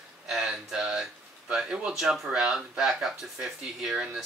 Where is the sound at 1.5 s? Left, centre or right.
Centre.